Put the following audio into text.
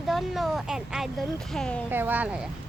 Don't know and I don't care. แปลว่าอะไรอ่ะ